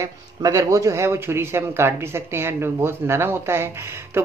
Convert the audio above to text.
मगर वो जो है वो छुरी से हम काट भी सकते हैं, बहुत नरम होता है। तो।